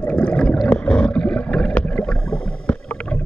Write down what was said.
(no speech)